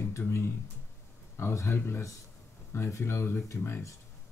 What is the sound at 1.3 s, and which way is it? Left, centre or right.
Speech, left.